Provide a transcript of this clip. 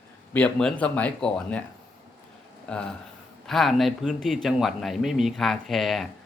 เปรียบเหมือนสมัยก่อนเนี่ย ถ้าในพื้นที่จังหวัดไหนไม่มี car care